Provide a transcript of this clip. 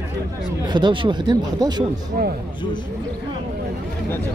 خداو شي وحدين ب 11 ونص.